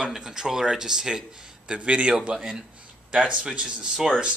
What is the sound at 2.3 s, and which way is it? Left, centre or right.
Speech, centre.